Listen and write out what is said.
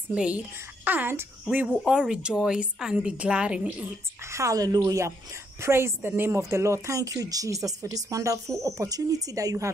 Made, and we will all rejoice and be glad in it. Hallelujah. Praise the name of the Lord. Thank you, Jesus, for this wonderful opportunity that you have.